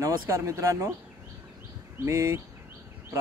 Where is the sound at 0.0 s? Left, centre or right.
Right.